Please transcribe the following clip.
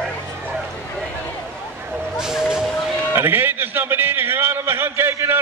En de gate is naar beneden gegaan en we gaan kijken naar.